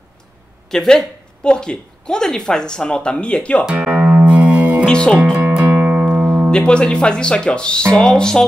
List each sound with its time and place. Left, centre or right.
0.7 s speech: centre
3.7 s music: centre
4.8 s speech: centre
5.7 s music: centre
6.5 s speech: centre